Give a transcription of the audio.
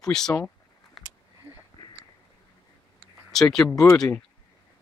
Puissant. Check your booty.